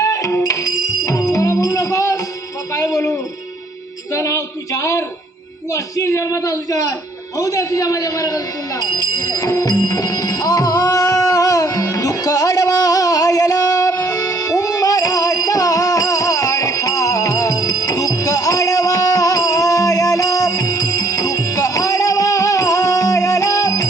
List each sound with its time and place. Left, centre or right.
0.0 s music: left
2.7 s a sound: left
5.7 s a man's voice: left
8.8 s music: left